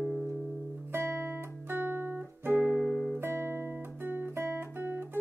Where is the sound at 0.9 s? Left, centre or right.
Right.